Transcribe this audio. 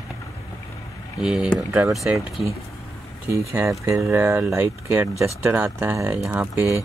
ये driver side की, ठीक है। फिर लाइट के एडजस्टर आता है यहाँ पे।